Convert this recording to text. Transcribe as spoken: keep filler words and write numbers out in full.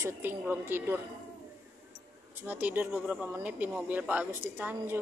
Syuting belum tidur. Cuma tidur beberapa menit di mobil Pak Agusti Tanjung.